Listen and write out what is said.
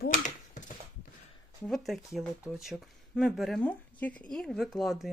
Або ось такий лоточок. Ми беремо їх і викладуємо.